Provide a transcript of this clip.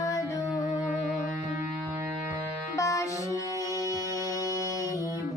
বাঁশি।